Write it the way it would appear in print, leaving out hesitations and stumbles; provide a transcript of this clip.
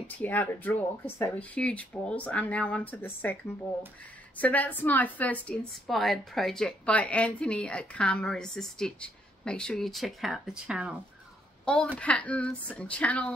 Empty out a drawer because they were huge balls. I'm now onto the second ball. So that's my first inspired project by Anthony at Karma is a Stitch. Make sure you check out the channel. All the patterns and channel.